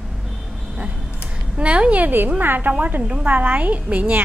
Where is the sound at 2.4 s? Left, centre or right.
Right.